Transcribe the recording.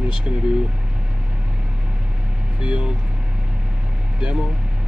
I'm just going to do field demo.